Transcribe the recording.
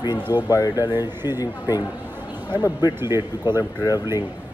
Between Joe Biden and Xi Jinping. I'm a bit late because I'm traveling.